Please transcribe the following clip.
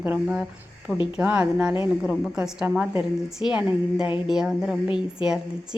ரொம்ப பிடிக்கும். அதனால எனக்கு ரொம்ப கஷ்டமாக தெரிஞ்சிச்சு. ஆனால் இந்த ஐடியா வந்து ரொம்ப ஈஸியாக இருந்துச்சு.